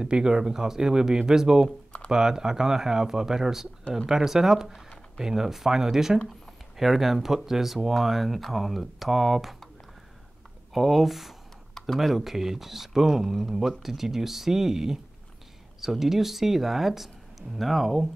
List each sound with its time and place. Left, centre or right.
0.0 s speech: right
10.7 s speech: centre